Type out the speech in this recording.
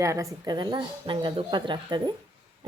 ದಾರ ಸಿಗ್ತದಲ್ಲ, ನಂಗೆ ಅದು ಉಪದ್ರ ಆಗ್ತದೆ.